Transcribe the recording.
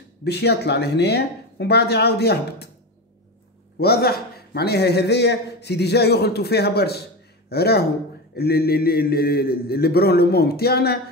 باش يطلع لهنا ومن بعد يعاود يهبط. واضح؟ معناها هذايا c'est déjà يغلطوا فيها برشا. راهو l'ébranlement نتاعنا.